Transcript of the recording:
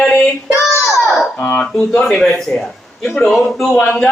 2తో డివైడ్ చేయాలి. ఇప్పుడు 2 1.